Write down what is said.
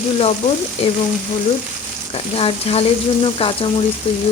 লবণ এবং হলুদ, আর ঝালের জন্য কাঁচামরিচ তো।